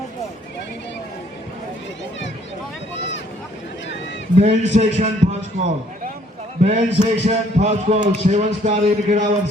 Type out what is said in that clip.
Men section first call. Men section first call. Seven Star Yerkheda.